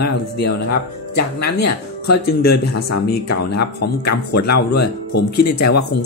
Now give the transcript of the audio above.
มากเลยทีเดียวนะครับ จากนั้นเนี่ยเขาจึงเดินไปหาสามีเก่านะครับพร้อมกำขวดเหล้าด้วย ผมคิดในใจว่าคง